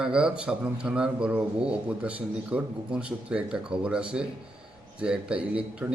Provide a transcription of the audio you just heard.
নাগাদ সাবরুম থানার বড়বাবু অপু দাসের নিকট গোপন সূত্রে একটা খবর আসে যে একটা ইলেকট্রনিক।